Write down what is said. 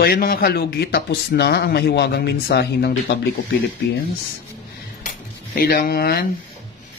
So, ayan mga kalugi, tapos na ang mahiwagang mensahe ng Republic of Philippines. Kailangan